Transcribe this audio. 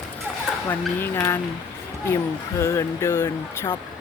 วันนี้งานอิ่มเพลินเดินช็อป